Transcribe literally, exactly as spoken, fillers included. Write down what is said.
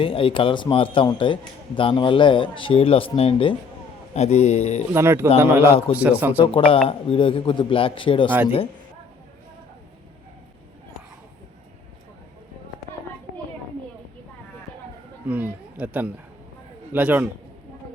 అవి కలర్స్ మారుతూ ఉంటాయి. దానివల్లే షేడ్లు వస్తున్నాయండి. అది దాన్ని పెట్టుకో, దాన్ని ఇలా దానివల్ల కొద్దిగా ఫోటో కూడా వీడియోకి కొద్దిగా బ్లాక్ షేడ్ వస్తుంది. ఉమ్, ఎత్తండి, ఇలా చూడండి.